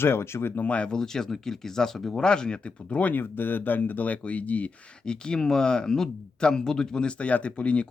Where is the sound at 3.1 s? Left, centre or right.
Left.